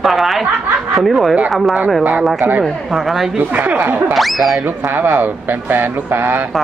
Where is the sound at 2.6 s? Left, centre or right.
Centre.